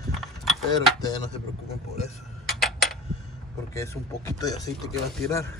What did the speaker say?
Pero ustedes no se preocupen por eso, porque es un poquito de aceite que va a tirar.